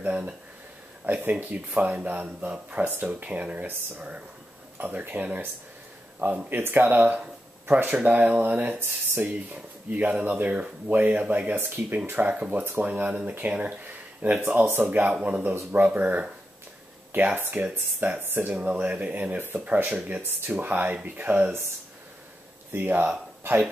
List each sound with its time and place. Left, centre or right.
0.0 s speech: right
4.7 s speech: right
7.9 s speech: right
11.6 s speech: right
18.5 s speech: right
22.7 s speech: right